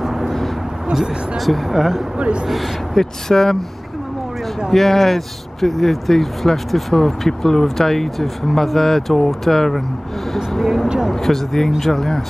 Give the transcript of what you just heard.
What's this then? What is this? It's like a memorial garden. Yeah, they've left it for people who have died, for mother, daughter, and because of the angel. Because of the angel, yes.